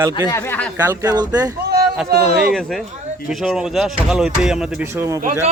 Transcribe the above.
কালকে বলতে আজকে তো হয়ে গেছে বিশ্বকর্মা পূজা, সকাল হইতেই আমাদের বিশ্বকর্মা পূজা।